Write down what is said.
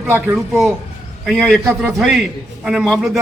જેટલા ખેડૂતો અહીંયા એકત્ર થઈ અને મામલતદાર.